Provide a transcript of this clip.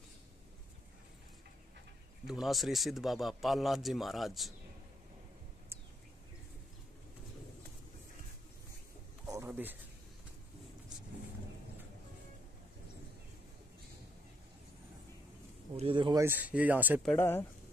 धूना श्री सिद्ध बाबा पालनाथ जी महाराज। और अभी और ये देखो गाइस, ये यहाँ से पेड़ा है।